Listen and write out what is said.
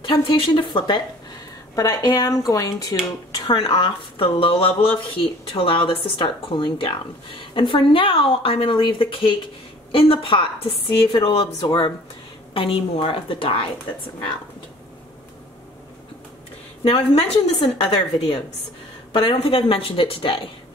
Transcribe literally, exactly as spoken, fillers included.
Temptation to flip it, but I am going to turn off the low level of heat to allow this to start cooling down. And for now, I'm gonna leave the cake in the pot to see if it'll absorb any more of the dye that's around. Now, I've mentioned this in other videos, but I don't think I've mentioned it today.